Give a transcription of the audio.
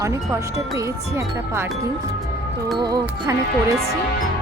অনেক কষ্টে পেয়েছি একটা পার্কিং, তো ওখানে করেছি।